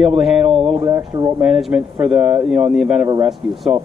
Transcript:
Be able to handle a little bit extra rope management for the, you know, in the event of a rescue. So.